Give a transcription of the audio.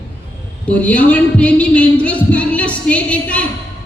पर्यावरण प्रेमी मॅनग्रोव्ह पार्कला स्टे देतात.